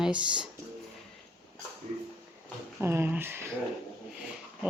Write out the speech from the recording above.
Nice. আর।